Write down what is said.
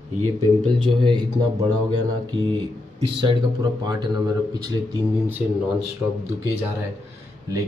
ये पिंपल जो है इतना बड़ा हो गया ना कि इस साइड का पूरा पार्ट है ना मेरा पिछले 3 दिन से नॉन स्टॉप दुखे जा रहा है।